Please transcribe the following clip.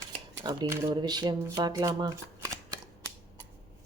அப்படிங்கிற ஒரு விஷயம் பார்க்கலாமா?